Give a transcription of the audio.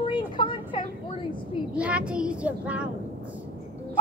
Content for these people. You have to use your balance.